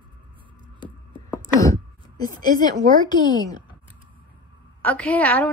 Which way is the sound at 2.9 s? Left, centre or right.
Centre.